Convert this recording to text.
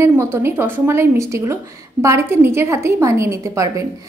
এর মতনই রসমালাই মিষ্টিগুলো বাড়িতে নিজের হাতেই বানিয়ে নিতে পারবেন।